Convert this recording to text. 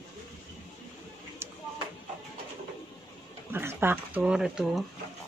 Max Factor, ito.